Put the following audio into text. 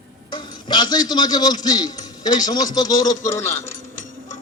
কাজেই তোমাকে বলছি, এই সমস্ত গৌরব করো না।